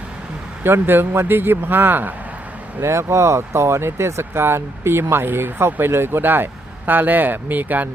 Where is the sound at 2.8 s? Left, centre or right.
Right.